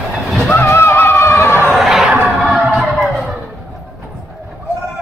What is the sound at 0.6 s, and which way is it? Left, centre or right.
Music, left.